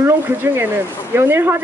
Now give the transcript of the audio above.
물론 그중에는 연일 화제.